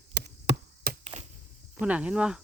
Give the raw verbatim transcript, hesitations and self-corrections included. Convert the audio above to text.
พุ่นน่ะเห็นบ่